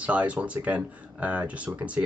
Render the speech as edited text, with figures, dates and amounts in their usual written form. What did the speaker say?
Size once again, just so we can see.